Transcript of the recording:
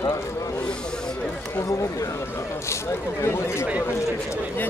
Поговори.